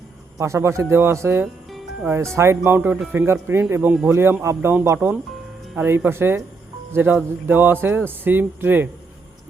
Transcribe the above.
পাশাপাশি দেওয়া আছে side mounted fingerprint এবং volume up down button. আর এই পাশে যেটা দেওয়া আছে সিম ট্রে।